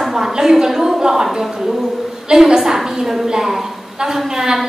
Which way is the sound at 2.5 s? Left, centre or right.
Centre.